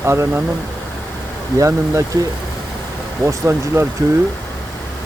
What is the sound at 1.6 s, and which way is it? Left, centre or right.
Speech, right.